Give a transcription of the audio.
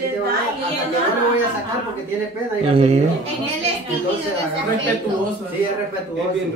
Hasta que no le voy a sacar porque tiene pena. Él es tímido, respetuoso. Sí, es respetuoso.